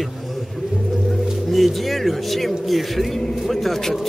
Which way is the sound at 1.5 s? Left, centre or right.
Centre.